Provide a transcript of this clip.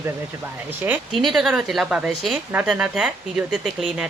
ပဲဖြစ်ပါတယ်ရှင်။ဒီနေ့တော့ကတော့ဒီလောက်ပါပဲရှင်။နောက်ထပ်ဗီဒီယိုအသစ်သစ်ကလေးနဲ့